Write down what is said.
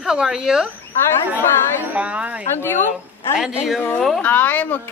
How are you? I'm fine. Fine. And you? And you? I'm